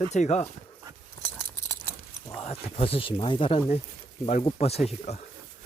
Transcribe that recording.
천천히 가. 와, 또 버섯이 많이 달았네. 말굽버섯일까.